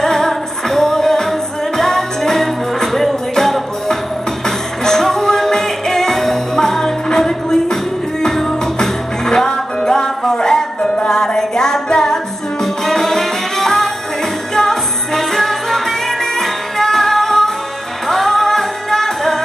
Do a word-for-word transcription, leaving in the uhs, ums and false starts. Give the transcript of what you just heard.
It's more than seductive, it's really got a plan. You're showing me in magnetically to you. You haven't got forever, but I got that too. I think it's just a minute now. For another.